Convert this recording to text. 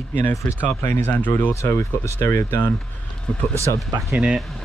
You know, for his CarPlay and his Android Auto, we've got the stereo done. We put the subs back in it.